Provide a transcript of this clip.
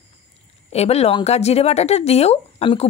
এবার লঙ্কা জিরে বাটাটা দিয়েও আমি খুব